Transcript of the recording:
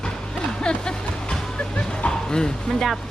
มันดับ